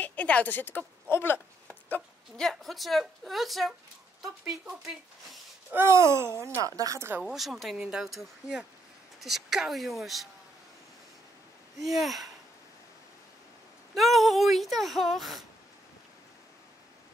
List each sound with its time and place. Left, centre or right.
0.0 s a woman's voice: centre
1.7 s chopping: left
2.3 s speech: centre
5.7 s speech: right
6.6 s speech: right
7.2 s speech: centre
11.8 s speech: centre
13.9 s speech: centre